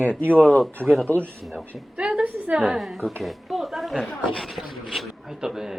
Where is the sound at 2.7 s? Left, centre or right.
Centre.